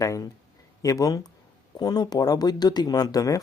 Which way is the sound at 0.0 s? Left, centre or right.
Left.